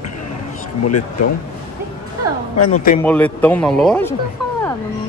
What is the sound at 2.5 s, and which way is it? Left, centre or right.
Speech, left.